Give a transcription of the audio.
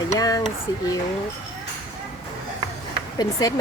ย่างซีอิ๊ว เป็นเซต